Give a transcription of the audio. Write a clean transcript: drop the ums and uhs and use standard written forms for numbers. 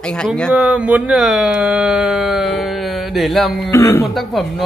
Anh Hạnh nhá. Muốn để làm một tác phẩm.